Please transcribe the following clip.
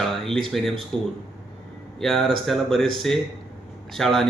English medium school या रस्त्याला बरेचसे शाळा आणि.